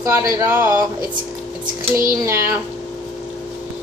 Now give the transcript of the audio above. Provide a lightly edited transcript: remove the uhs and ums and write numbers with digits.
Got it all. It's clean now.